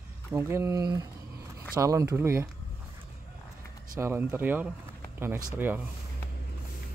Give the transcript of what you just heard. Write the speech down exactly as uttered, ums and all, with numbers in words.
Mungkin salon dulu ya, salon interior dan eksterior.